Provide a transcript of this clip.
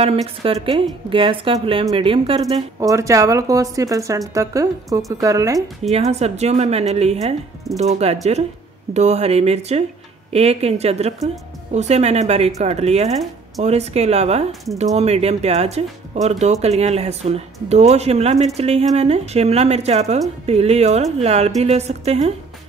Mix करके gas का flame medium कर दें और चावल को 80% तक कुक कर लें। यहाँ सब्जियों में मैंने ली है 2 गाजर, 2 हरी मिर्च, 1 इंच अदरक, उसे मैंने बारीक काट लिया है, और इसके अलावा 2 मीडियम प्याज और 2 कलियां लहसुन, 2 शिमला मिर्च ली है मैंने। शिमला मिर्च आप पीली और लाल भी ले सकते हैं।